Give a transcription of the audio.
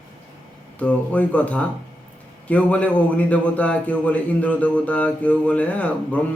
তো ওই কথা, কেউ বলে অগ্নি দেবতা, কেউ বলে ইন্দ্র দেবতা, কেউ বলে ব্রহ্ম।